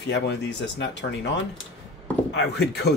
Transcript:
If you have one of these that's not turning on, I would go